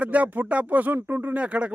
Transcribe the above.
अर्ध्या फुटापासून टुनटुन्या खडक.